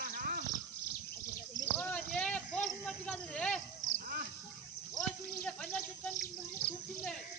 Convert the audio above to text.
ఓ, అదే పోసింది మట్టి కాదు అది. పోసింది బంజారు చెట్టు.